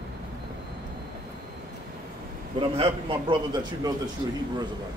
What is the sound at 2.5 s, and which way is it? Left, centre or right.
A man's voice, right.